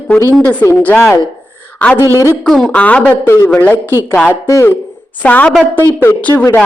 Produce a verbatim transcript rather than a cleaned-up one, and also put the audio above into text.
புரிந்து சென்றால் அதில் இருக்கும் ஆபத்தை விளக்கி காத்து சாபத்தை பெற்றுவிட.